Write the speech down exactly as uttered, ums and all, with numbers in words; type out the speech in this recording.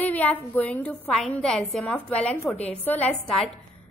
We are going to find the L C M of twelve and forty-eight. So let's start.